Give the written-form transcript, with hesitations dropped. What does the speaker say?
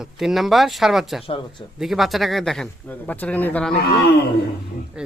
3 number ষাঁড় বাচ্চা। ষাঁড় বাচ্চা। দেখি বাচ্চাটাকে দেখেন, বাচ্চাটাকে নিয়ে দাঁড়ান এখানে। এই।